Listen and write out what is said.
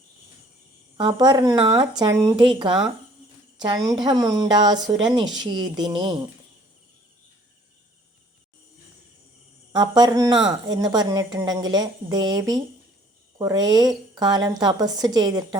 അപർണ ചണ്ഡിക ചണ്ഡമുണ്ടാസുര നിഷീദിനി. അപർണ എന്ന് പറഞ്ഞിട്ടുണ്ടെങ്കിൽ ദേവി കുറേ കാലം തപസ് ചെയ്തിട്ട്.